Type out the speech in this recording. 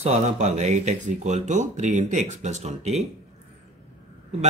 So அதான் பாருங்கள், 8x equal to 3 into x plus 20.